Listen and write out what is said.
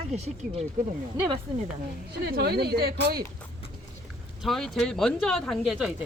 시키고 있거든요. 네, 맞습니다. 근데 저희는 이제 거의 저희 제일 먼저 단계죠, 이제.